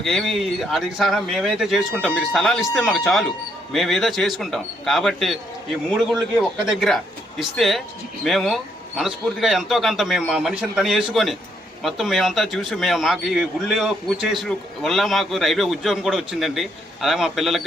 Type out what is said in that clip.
ఏమి ఆర్థిక సహాయం మేమైతే చేసుకుంటాం, మీరు స్థలాలు ఇస్తే మాకు చాలు, మేము ఏదో చేసుకుంటాం. కాబట్టి ఈ మూడు గుళ్ళకి ఒక్క దగ్గర ఇస్తే మేము మనస్ఫూర్తిగా ఎంతో కొంత మేము మా మనిషిని తను వేసుకొని మొత్తం మేమంతా చూసి మేము మాకు ఈ గుళ్ళు పూజ చేసిన వల్ల మాకు రైల్వే ఉద్యోగం కూడా వచ్చిందండి. అలాగే మా పిల్లలకి.